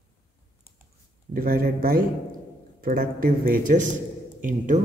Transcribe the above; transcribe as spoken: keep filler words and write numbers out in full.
Divided by productive wages into.